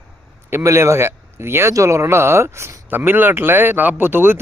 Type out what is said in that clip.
எம்எல்ஏவாக. இது ஏன் சொல்ல வரேன்னா, தமிழ்நாட்டில் 40 தொகுதி.